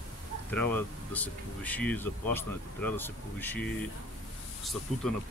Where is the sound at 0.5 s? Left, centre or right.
Centre.